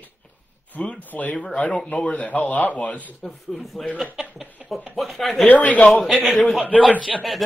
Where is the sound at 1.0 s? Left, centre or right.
Left.